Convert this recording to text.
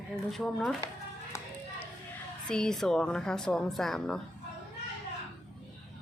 ท่านผู้ชมเนาะ42นะคะ23เนาะ